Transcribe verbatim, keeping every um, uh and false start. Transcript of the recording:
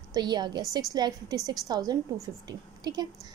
तो ये आ गया six lakh fifty six thousand two fifty, ठीक है।